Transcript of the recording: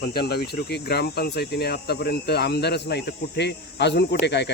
पण त्यांना विचारू की ग्रामपंचायतीने आतापर्यंत आमदारच नाही तर कुठे अजून कुठे काय काय.